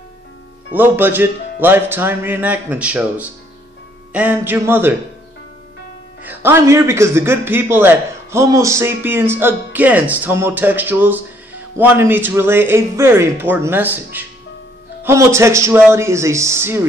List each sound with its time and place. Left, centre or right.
0.7 s a man's voice: centre
6.2 s a man's voice: centre